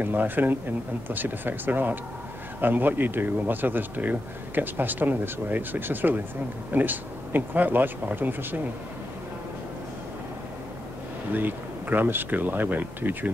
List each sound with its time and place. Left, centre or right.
0.0 s speech: right
11.3 s speech: right